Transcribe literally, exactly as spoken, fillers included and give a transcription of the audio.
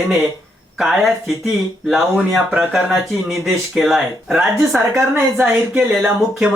काळ्या फिती लावून या प्रकरणाची निषेध केला आहे. राज्य सरकारने जाहीर केलेला मुख्यमंत्री.